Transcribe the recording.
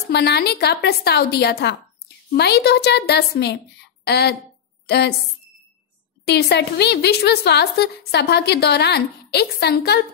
मनाने का प्रस्ताव दिया था। मई 2010 में 63वीं विश्व स्वास्थ्य सभा के दौरान एक संकल्प।